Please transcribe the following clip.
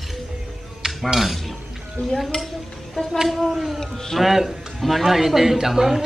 Mangan. Iya, Mas. Terus mari ngori. Mana ini jangan.